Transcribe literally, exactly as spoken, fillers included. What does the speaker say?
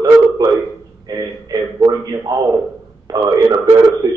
another place and, and bring him home uh, in a better situation.